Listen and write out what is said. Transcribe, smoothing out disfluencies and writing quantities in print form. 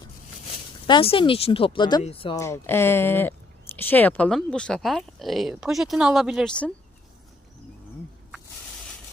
Ben senin için topladım. Ay, sağ ol. Şey yapalım bu sefer. Poşetini alabilirsin.